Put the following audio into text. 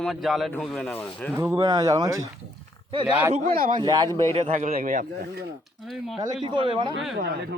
আমার জালে ঢুকবে না মানে। ঢুকবে না জাল মাছি। ঢুকবে না। ল্যাজ বেরিয়ে থাকবে, দেখবে আপনার। তাহলে কি করবে বাড়া?